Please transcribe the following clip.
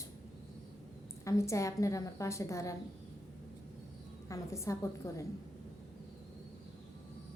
আমি চাই আপনারা আমার পাশে দাঁড়ান, আমাকে সাপোর্ট করেন।